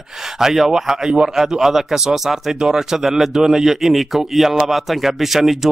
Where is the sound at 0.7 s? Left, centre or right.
Centre.